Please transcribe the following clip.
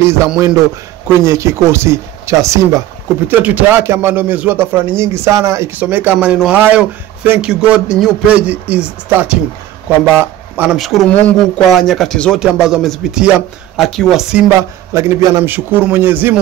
Za mwendo kwenye kikosi cha Simba. Kupitia Twitter yake ambayo ndio imezua tafrani nyingi sana, ikisomeka maneno hayo, "Thank you God, new page is starting", kwamba anamshukuru Mungu kwa nyakati zote ambazo amezipitia akiwa Simba, lakini pia anamshukuru Mwenyezi Mungu.